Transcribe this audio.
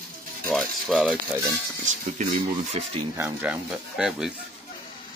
Right, well, okay then. It's going to be more than £15 down, but bear with.